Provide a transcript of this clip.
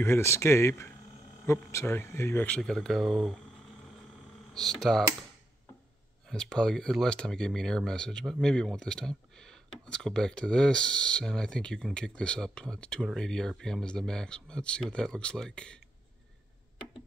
You hit escape. Oops, sorry. You actually got to go stop. It's probably, last time it gave me an error message, but maybe it won't this time. Let's go back to this, and I think you can kick this up. 280 RPM is the max. Let's see what that looks like.